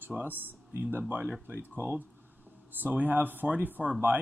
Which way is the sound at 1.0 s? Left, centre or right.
Right.